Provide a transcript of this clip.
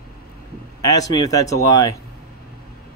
Ask me if that's a lie.